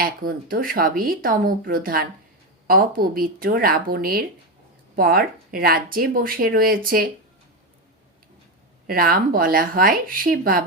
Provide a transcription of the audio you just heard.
এখন তো সবই তমপ্রধান, অপবিত্র রাবণের পর রাজ্যে বসে রয়েছে। রাম বলা হয় শিব।